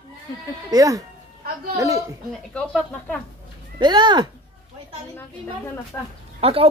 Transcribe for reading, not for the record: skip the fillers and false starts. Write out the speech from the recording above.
Dali na. Dali. Ikaupat na ka. Dali na. Daghan na ta. Ah,